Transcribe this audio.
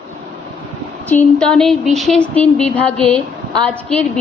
চিন্তনের বিশেষ দিন বিভাগে আজকের।